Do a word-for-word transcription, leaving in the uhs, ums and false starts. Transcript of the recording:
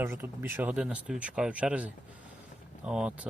Я вже тут більше години стою, чекаю в черзі. От.